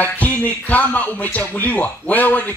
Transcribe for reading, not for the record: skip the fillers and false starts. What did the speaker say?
Lakini kama umechaguliwa, wewe ni